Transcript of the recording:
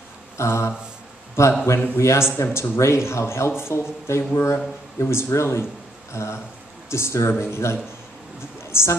But when we asked them to rate how helpful they were, it was really disturbing. Like, some